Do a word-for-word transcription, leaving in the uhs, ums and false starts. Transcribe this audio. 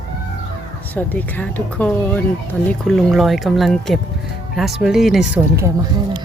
สวัสดีค่ะทุกคนตอนนี้คุณลุงลอยกำลังเก็บราสเบอร์รี่ในสวนแกมาให้นะคะ